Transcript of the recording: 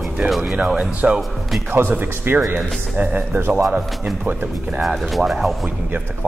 We do, you know, and so because of experience, there's a lot of input that we can add. There's a lot of help we can give to clients.